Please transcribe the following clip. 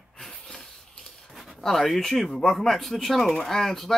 Hello YouTube, welcome back to the channel, and today